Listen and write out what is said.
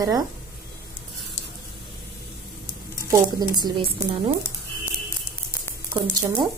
పోపు దినుసులు వేసుకున్నాను. కొంచెము.